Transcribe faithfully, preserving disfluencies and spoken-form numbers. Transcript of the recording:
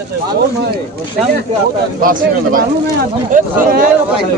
বাস।